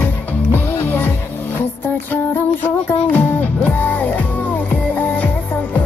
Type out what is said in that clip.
미안 크리스탈처럼 조각난 light 그 아래선.